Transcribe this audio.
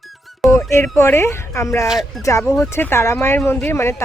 তো এরপরে আমরা যাব হচ্ছে তারা মায়ের মন্দির, মানে।